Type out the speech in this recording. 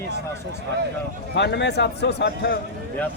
760 98760۔